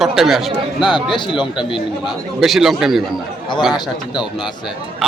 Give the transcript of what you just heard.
Short টাইমে আসবে? না, বেশি লং টাইম নিব না। বেশি লং টাইম নেবেন না। আবার আসার চিন্তা ভাবনা আছে।